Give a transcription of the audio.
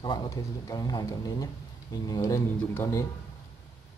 Các bạn có thể sử dụng kéo nến hàng, kéo nến nhé. Mình ở đây mình dùng kéo nến.